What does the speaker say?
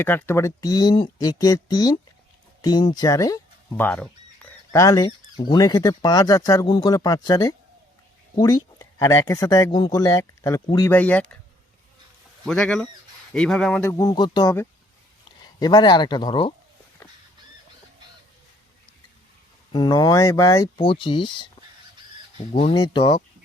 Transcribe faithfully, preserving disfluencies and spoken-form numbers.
কাটতে পারি তিন একে তিন, তিন চারে বারো। তাহলে গুণের ক্ষেত্রে পাঁচ আর চার গুণ করলে পাঁচ চারে কুড়ি, আর একের সাথে এক গুণ করলে এক, তাহলে কুড়ি বাই এক। বোঝা গেল? এইভাবে আমাদের গুণ করতে হবে। এবারে আরেকটা ধরো, নয় বাই পঁচিশ গুণিতক।